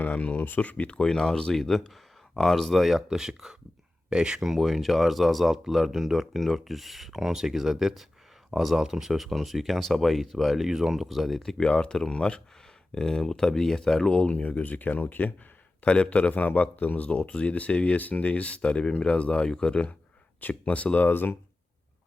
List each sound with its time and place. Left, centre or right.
0.0 s speech: left; by 4.4 s centre
4.4 s speech: centre
10.7 s speech: centre
10.9 s speech: centre
14.2 s speech: left
15.8 s speech: left
21.1 s speech: left